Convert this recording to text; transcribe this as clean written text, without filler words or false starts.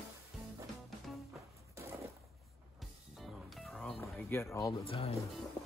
Oh, the problem I get all the time.